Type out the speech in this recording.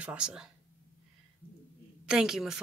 Mufasa. Thank you, Mufasa.